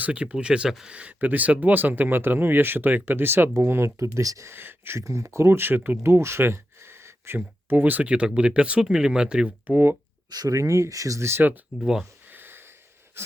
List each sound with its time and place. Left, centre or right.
0.0 s speech: right
0.9 s speech: right
3.9 s speech: right
4.4 s speech: right
4.9 s speech: right
6.1 s a sound: right
7.3 s speech: right
8.1 s speech: centre
9.6 s speech: right
10.2 s speech: right
11.2 s speech: right
11.8 s speech: centre
12.3 s a sound: right